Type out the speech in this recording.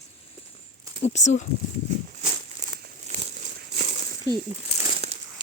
อุปซู พี่อีก